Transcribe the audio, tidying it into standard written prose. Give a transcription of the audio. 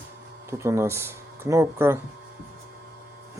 Тут у нас кнопка.